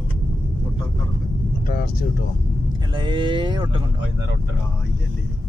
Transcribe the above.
ഒട്ടകക്കാറുണ്ട്. ഒട്ടകം കിട്ടുമോ? ഇളേ ഒട്ടകമുണ്ടോ? വൈകുന്നേരം ഒട്ടകം. ഇല്ലല്ലേ.